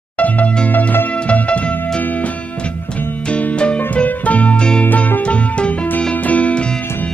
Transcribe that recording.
(no speech)